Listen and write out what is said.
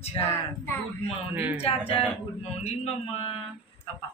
अच्छा, good morning चाचा, good morning मम्मा। पापा।